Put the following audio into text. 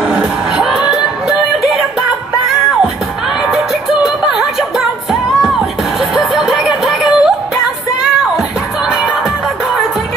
Hold up, no, you didn't bow bow. I ain't the chick to up behind your brown town. Just 'cause you're packing, packing, look down south. That don't mean I'm ever gonna take.